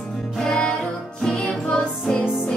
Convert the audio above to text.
Quero que você